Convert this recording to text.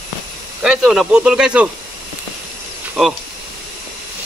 Guys, oh, naputol guys, oh. Oh.